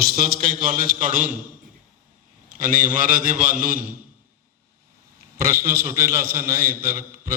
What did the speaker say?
नुसतंच काही कॉलेज काढून आणि इमारती बांधून प्रश्न सुटेल असं नाही, तर.